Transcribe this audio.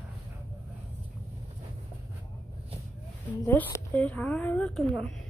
And this is how I look in them.